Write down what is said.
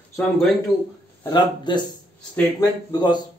So I'm going to rub this statement because